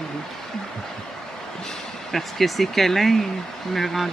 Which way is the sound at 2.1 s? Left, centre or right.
Centre.